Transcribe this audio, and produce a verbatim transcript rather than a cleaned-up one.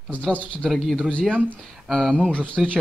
Здравствуйте, дорогие друзья! Мы уже встречались.